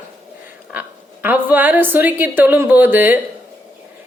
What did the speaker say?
அவ்வாறு சுருக்கி தொழும்போது.